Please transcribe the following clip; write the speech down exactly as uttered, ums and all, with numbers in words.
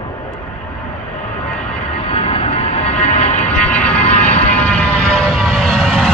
(no speech)